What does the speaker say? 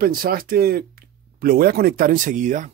pensaste, lo voy a conectar enseguida?